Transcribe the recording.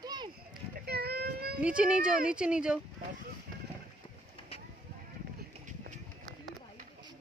नीचे नहीं जाओ, नीचे नहीं जाओ।